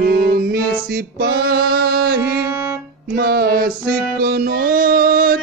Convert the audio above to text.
रोमी सिपाही मासिक।